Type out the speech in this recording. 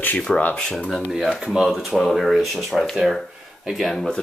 Cheaper option. Then the commode, the toilet area is just right there. Again, with a